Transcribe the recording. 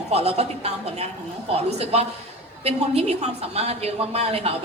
ฟอร์ดเราก็ติดตามผลงานของน้องฟอร์ดรู้สึกว่าเป็นคนที่มีความสามารถเยอะมากๆเลยค่ะ。